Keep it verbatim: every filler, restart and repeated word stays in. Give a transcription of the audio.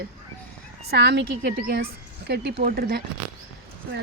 சாமிக்கு கெட்டு கட்டி போட்டிருந்தேன்.